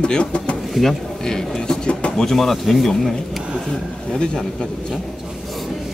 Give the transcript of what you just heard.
인데요? 그냥? 예, 그냥 스틸. 뭐 좀 하나 된 게 없네. 좀 돼야 되지 않을까 진짜?